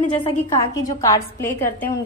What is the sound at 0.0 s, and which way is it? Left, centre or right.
Speech, left.